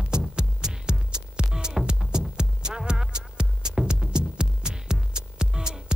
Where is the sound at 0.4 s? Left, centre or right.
Centre.